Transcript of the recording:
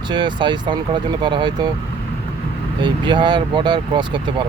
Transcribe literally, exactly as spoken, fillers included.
হচ্ছে শাহী স্নান করার জন্য, তারা হয়তো এই বিহার বর্ডার ক্রস করতে পারবে।